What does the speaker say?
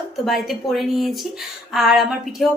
তো বাড়িতে পরে নিয়েছি। আর আমার পিঠেও।